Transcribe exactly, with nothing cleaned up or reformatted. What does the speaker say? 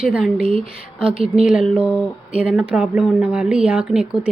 మంచిదండి. కిడ్నీలలో ఏదన్నా ప్రాబ్లం ఉన్న వాళ్ళు ఈ ఆకుని ఎక్కువ.